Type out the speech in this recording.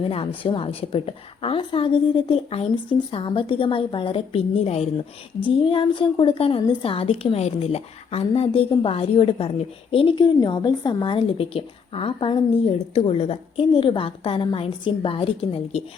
ജീവനാംശവും ആവശ്യപ്പെട്ടു. ആ സാഹചര്യത്തിൽ ഐൻസ്റ്റീൻ സാമ്പത്തികമായി വളരെ പിന്നിലായിരുന്നു. ജീവനാംശം കൊടുക്കാൻ അന്ന് സാധിക്കുമായിരുന്നില്ല. അന്ന് അദ്ദേഹം ഭാര്യയോട് പറഞ്ഞു, എനിക്കൊരു നോബൽ സമ്മാനം ലഭിക്കും, ആ പണം നീ എടുത്തുകൊള്ളുക എന്നൊരു വാഗ്ദാനം ഐൻസ്റ്റീൻ ഭാര്യയ്ക്ക് നൽകി.